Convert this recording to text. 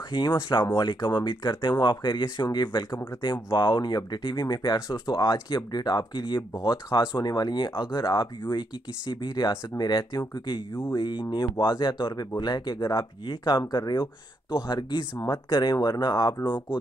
अस्सलाम वालेकुम। उम्मीद करते हूँ आप खैरियत से होंगे। Welcome करते हैं wow new update TV में। प्यार से दोस्तों, आज की अपडेट आपके लिए बहुत ख़ास होने वाली है। अगर आप यूएई की किसी भी रियासत में रहते हो, क्योंकि यूएई ने वाज़ेह तौर पे बोला है कि अगर आप ये काम कर रहे हो तो हरगिज़ मत करें, वरना आप लोगों को।